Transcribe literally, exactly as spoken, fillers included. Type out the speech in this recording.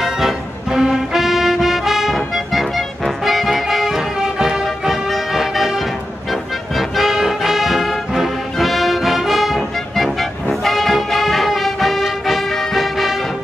(no speech)